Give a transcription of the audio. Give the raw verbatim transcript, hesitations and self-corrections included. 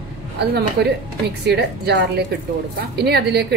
അത് നമുക്കൊരു മിക്സിയുടെ ജാറിലേക്ക് ഇട്ട് കൊടുക്കാം. ഇനി അതിലേക്ക്